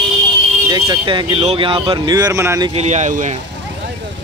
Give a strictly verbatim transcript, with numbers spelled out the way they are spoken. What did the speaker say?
देख सकते हैं कि लोग यहाँ पर न्यू ईयर मनाने के लिए आए हुए हैं।